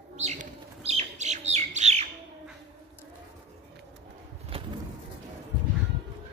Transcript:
(no speech)